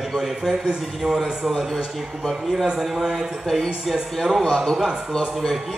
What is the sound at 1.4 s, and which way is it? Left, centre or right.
A man's voice, centre.